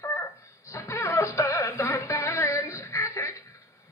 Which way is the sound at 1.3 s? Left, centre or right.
Left.